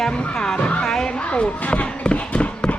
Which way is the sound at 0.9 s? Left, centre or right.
Centre.